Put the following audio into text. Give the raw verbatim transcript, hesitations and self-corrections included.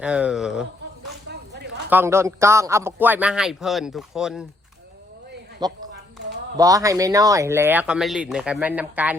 เออ กล้องโดนกล้องเอามากล้วยมาให้เพิ่นทุกคน บอก บอให้ไม่น้อยแล้วก็มาลิดในกันมันนำกัน